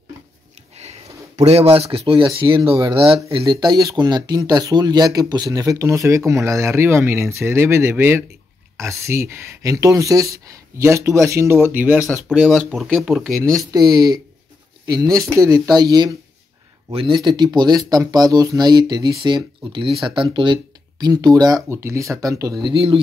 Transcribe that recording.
Pruebas que estoy haciendo, ¿verdad? El detalle es con la tinta azul, ya que pues en efecto no se ve como la de arriba, miren, se debe de ver así. Entonces ya estuve haciendo diversas pruebas. ¿Por qué? Porque en este detalle o en este tipo de estampados nadie te dice utiliza tanto de pintura, utiliza tanto de diluyente.